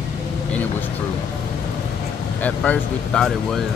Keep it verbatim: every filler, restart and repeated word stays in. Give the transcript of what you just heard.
And it was true. At first we thought it was.